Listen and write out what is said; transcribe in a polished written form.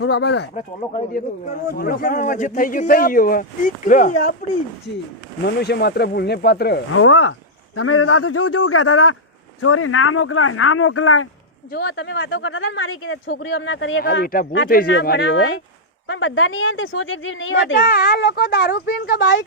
થોડું આ બાજુ આય. આપણે ચોલ્લો કરી દઈએ તો ચોલ્લો કરવાનો જે થઈ ગયું થઈ ગયું હવે. દીકરી આપણી જ છે. મનુષ્ય માત્ર ભૂલને પાત્ર. હવે તમે તો જેવું જેવું કહેતા હતા, છોરી ના મોકલાય, ના મોકલાય. જો તમે વાતો કરતા હતા ને મારી કે છોકરીઓ અમના કરીએ કે હા બેટા, ભૂલ થઈ છે આટલું ના મારી હવે. ભણાવાય. પણ બધાની હે ને તે સોચ એક જેવી નહીં હોતી. બેટા, આ લોકો દારૂ પીને કે બાઈક.